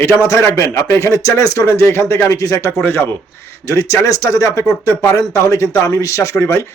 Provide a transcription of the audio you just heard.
এটা মাথায় রাখবেন। আপনি এখানে চ্যালেঞ্জ করবেন যে এখান থেকে আমি কিছু একটা করে যাব। যদি চ্যালেঞ্জটা যদি আপনি করতে পারেন তাহলে কিন্তু আমি বিশ্বাস করি ভাই।